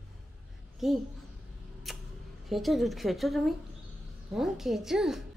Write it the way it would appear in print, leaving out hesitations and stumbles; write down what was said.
কি খেয়েছো? দুধ খেয়েছো তুমি? হুম, খেয়েছো?